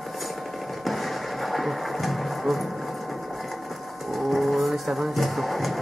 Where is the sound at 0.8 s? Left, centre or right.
Centre.